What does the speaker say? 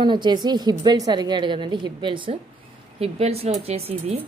వచ్చేసి hip belts అడిగాడు కదండి, హిప్ బెల్ట్స్లో వచ్చేసి ఇది.